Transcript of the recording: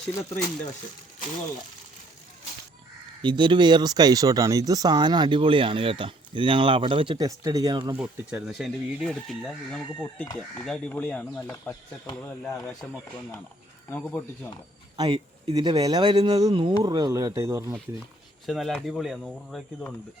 അത്ര ഇല്ല, പക്ഷെ ഇത് കൊള്ളാം. ഇതൊരു വേറൊരു സ്കൈ ഷോട്ടാണ്. ഇത് സാധനം അടിപൊളിയാണ് കേട്ടോ. ഇത് ഞങ്ങൾ അവിടെ വെച്ച് ടെസ്റ്റ് അടിക്കാൻ ഒരെണ്ണം പൊട്ടിച്ചായിരുന്നു, പക്ഷേ അതിന്റെ വീഡിയോ എടുത്തില്ല. ഇത് നമുക്ക് പൊട്ടിക്കാം. ഇത് അടിപൊളിയാണ്, നല്ല പച്ച കളർ, നല്ല ആകാശം മൊത്തം കാണാം. നമുക്ക് പൊട്ടിച്ച് നോക്കാം. ഇതിന്റെ വില വരുന്നത് 100 രൂപയുള്ളൂ കേട്ടോ ഇത് ഒരെണ്ണത്തിന്. പക്ഷെ നല്ല അടിപൊളിയാണ്, 100 രൂപയ്ക്ക് ഇതുണ്ട്.